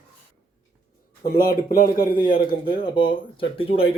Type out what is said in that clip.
നമ്മൾ അടുപ്പിലാണ് കറി തയ്യാറാക്കുന്നത്. അപ്പോൾ ചട്ടി ചൂടായിട്ട്.